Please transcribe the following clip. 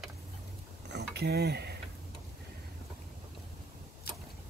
Okay.